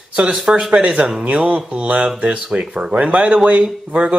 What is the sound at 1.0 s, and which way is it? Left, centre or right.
Speech, right.